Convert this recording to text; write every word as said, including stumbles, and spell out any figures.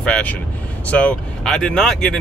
Fashion. So I did not get